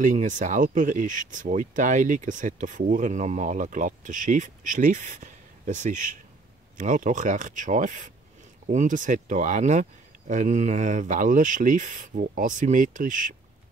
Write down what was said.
Klinge selber ist zweiteilig. Es hat hier vorne einen normalen glatten Schliff. Es ist ja doch recht scharf. Und es hat hier einen Wellenschliff, der asymmetrisch